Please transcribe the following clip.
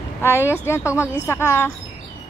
Ayos din pag mag-isa ka.